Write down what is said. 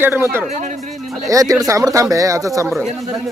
ಕೇಳ್ರಿ ಮತ್ತಾರು. ಏ ತಿಳಿ ಸಾಂಬ್ರ ತಾಂಬೆ ಅದ ಸಾಂಬ್ರ.